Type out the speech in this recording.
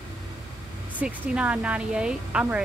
$69.98. I'm ready.